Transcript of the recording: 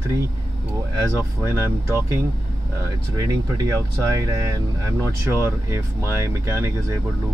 As of when I'm talking, it's raining pretty outside, and I'm not sure if my mechanic is able to